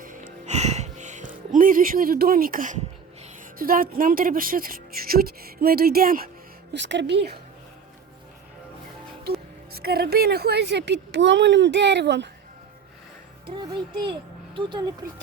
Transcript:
Ми дійшли до домика. Сюди нам треба ще чуть-чуть, і ми дійдемо до скарбів. Тут скарби знаходяться під поломаним деревом. Треба йти. Тут не прийти.